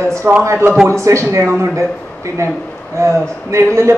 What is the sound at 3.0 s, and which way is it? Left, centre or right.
Speech, right.